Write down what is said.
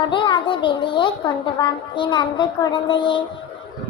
அதை வெளியே கொண்டு வா என் அன்பு குழந்தையே.